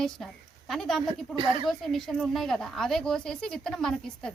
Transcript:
వేసినారు. కానీ దాంట్లోకి ఇప్పుడు వరి కోసే మిషన్లు ఉన్నాయి కదా, అవే కోసేసి విత్తనం మనకి ఇస్తుంది.